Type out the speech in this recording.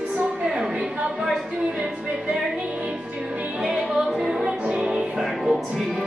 So very. We help our students with their needs to be able to achieve. Faculty.